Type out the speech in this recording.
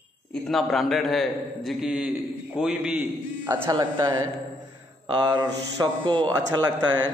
इतना ब्रांडेड है जो कि कोई भी अच्छा लगता है और सबको अच्छा लगता है।